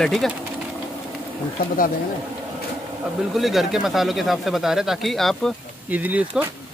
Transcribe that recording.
ठीक है, हम सब बता देंगे ना। अब बिल्कुल ही घर के मसालों के हिसाब से बता रहे हैं ताकि आप इजीली उसको।